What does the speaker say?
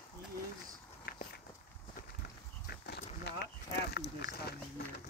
He is not happy this time of year.